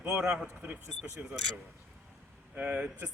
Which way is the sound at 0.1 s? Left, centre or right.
Centre.